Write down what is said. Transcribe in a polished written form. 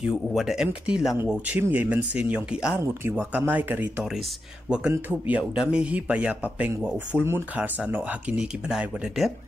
U wa da em kti lang wow chim yei mynsiem yong ki ar ngut kiwa kamai kari tourist, wa kynthup ya u Damehi Paya Papeng wa u Fullmoon Kharsahnoh ha kini ki bnai wa da dep,